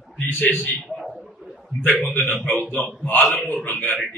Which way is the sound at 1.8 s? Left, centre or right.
Left.